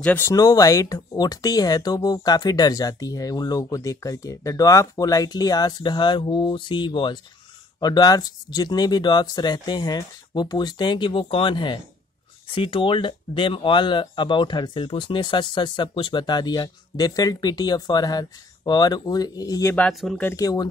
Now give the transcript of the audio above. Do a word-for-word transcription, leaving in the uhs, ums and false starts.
जब snow white उठती है तो वो काफ़ी डर जाती है उन लोगों को देख करके। The dwarf politely asked her who she was. और ड्वार्फ, जितने भी ड्वार्फ्स रहते हैं, वो पूछते हैं कि वो कौन है। She told them all about herself. उसने सच सच सब कुछ बता दिया। They felt pity for her. और ये बात सुन करके उन।